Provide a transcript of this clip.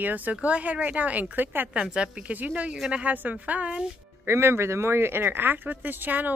So go ahead right now and click that thumbs up because you know you're going to have some fun. Remember, the more you interact with this channel,